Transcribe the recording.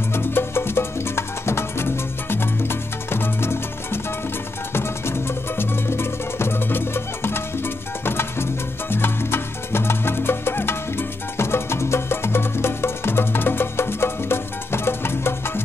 (no speech)